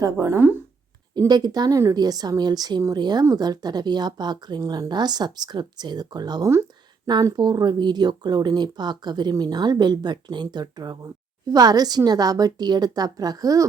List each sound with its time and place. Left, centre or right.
0.0 s a woman's voice: right
1.3 s a woman's voice: right